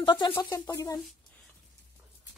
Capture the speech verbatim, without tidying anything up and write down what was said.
Pojď sem, pojď sem, podívej.